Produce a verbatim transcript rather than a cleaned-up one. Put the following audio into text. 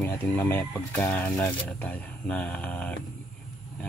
Natin mamaya pagka nag ano tayo, nag.